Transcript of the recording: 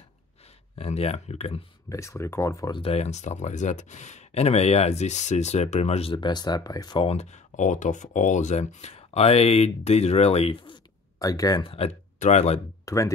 And yeah, you can basically record for the day and stuff like that. Anyway, yeah, this is pretty much the best app I found out of all of them. I did really, again, I tried like 20